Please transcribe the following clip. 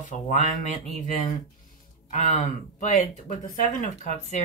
Alignment even. But with the Seven of Cups there,